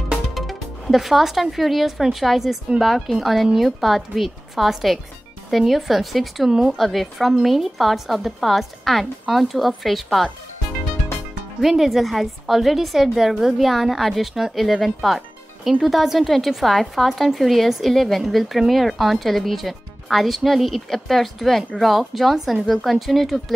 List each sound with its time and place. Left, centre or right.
0.3 s speech: centre
11.6 s speech: centre